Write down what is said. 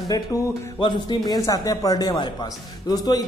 100 to 150 mails आते हैं per day हमारे पास। दोस्तों।